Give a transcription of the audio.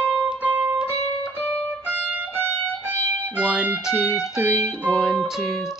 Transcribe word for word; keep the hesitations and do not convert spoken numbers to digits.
One, two, three, one, two,